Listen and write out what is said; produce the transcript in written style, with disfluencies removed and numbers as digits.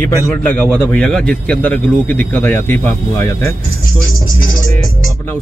ये पेंट लगा हुआ था भैया का, जिसके अंदर ग्लू की दिक्कत आ जाती है, पाप आ जाता है, तो इन्होंने अपना।